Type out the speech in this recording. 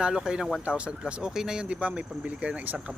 Nanalo kayo ng 1,000 plus, okay na yun, di ba? May pambili kayo ng isang